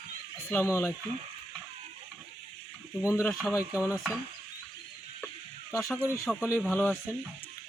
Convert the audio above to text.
আসসালামু আলাইকুম। তো বন্ধুরা, সবাই কেমন আছেন? তো আশা করি সকলেই ভালো আছেন।